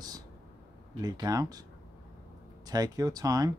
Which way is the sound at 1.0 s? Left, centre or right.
Centre.